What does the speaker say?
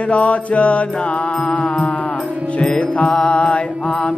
রচনা, সেথায়।